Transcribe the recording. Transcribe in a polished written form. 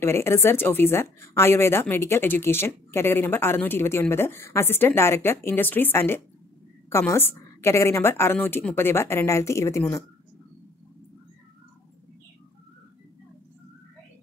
വരെ Research Officer, Ayurveda Medical Education, category number 629. Assistant Director, Industries and Commerce, category number 630/2023.